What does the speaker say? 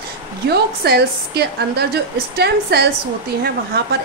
योक sales के अंदर जो स्टेम सेल्स होती हैं वहाँ पर।